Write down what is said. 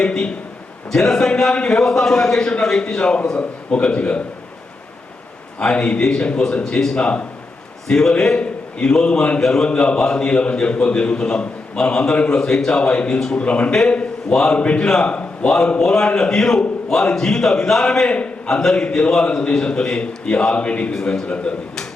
వ్యక్తి, జనసంఘానికి వ్యవస్థాపక అధ్యక్షుడు వ్యక్తి శ్యామప్రసాద్ ముఖర్జీ గారు. ఆయన ఈ దేశం కోసం చేసిన సేవలే ఈ రోజు మనం గర్వంగా భారతీయులమని చెప్పుకొని తిరుగుతున్నాం. మనం అందరం కూడా స్వేచ్ఛావాయు పీల్చుకుంటున్నాం అంటే వారు పెట్టిన, వారు పోరాడిన తీరు, వారి జీవిత విధానమే అందరికీ తెలవాలనే ఉద్దేశంతో ఈ హాల్ మీటింగ్ నిర్వహించడం జరిగింది.